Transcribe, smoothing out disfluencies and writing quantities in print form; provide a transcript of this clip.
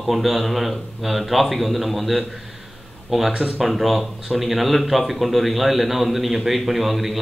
Account, அதனால் traffic வந்து நம்ம வந்து உங்கள் அக்சஸ் பண்ணுறோம். ஸோ நீங்கள் நல்ல டிராஃபிக் கொண்டு வரீங்களா, இல்லைன்னா வந்து நீங்கள் பெய்ட் பண்ணி வாங்குறீங்களா?